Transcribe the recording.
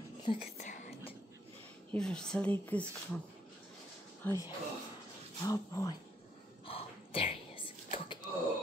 Look at that. You're a silly goose girl. Oh, yeah. Oh, boy. Oh, there he is. Go get him.